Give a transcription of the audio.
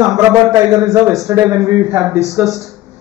Amrabad Tiger Reserve. Yesterday when we have discussed